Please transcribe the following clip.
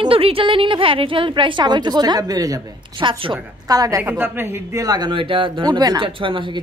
কিন্তু রিটেলে নিলে ভাই রিটেল প্রাইসটা আবার একটু বোঝা বেড়ে যাবে 700। কালার দেখাবো। কিন্তু আপনার হিট দিয়ে লাগানো, এটা ধরেন 2-4-6 মাসে।